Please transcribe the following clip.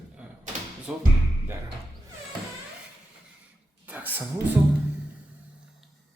Зовні дерево. Так, санвузол.